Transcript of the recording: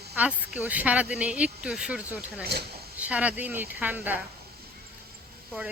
আজকেও সারাদিনে একটু সূর্য ওঠে নাই, সারাদিনই ঠান্ডা। পরে।